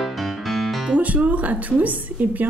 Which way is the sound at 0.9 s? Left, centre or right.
Right.